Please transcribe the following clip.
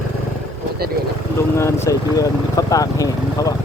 โรงงานไส้เดือน เขาตากแห้งเขาว่า